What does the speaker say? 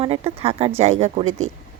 একটা থাকার জায়গা করে দে।